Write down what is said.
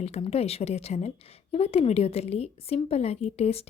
Welcome to Aishwarya channel. ಇವತ್ತಿನ ವಿಡಿಯೋದಲ್ಲಿ ಸಿಂಪಲ್ಲಾಗಿ ಟೇಸ್ಟಿ.